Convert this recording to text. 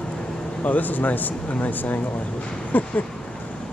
Oh, this is nice, a nice angle, I hope.